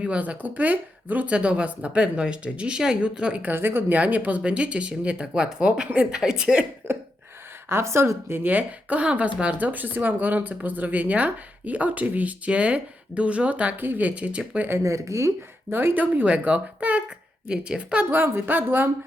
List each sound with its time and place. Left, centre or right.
0.0 s speech: right
3.4 s speech: right; by 6.7 s centre
7.7 s a woman's voice: right
8.4 s speech: right
14.8 s speech: right
15.7 s speech: right
16.2 s a woman's voice: right
18.1 s speech: right